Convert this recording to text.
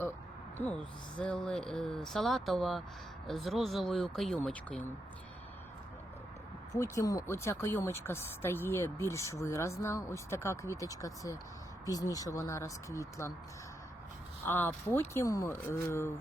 Ну, салатова з розовою кайомочкою. Потім оця кайомочка стає більш виразна, ось така квіточка, це пізніше вона розквітла. А потім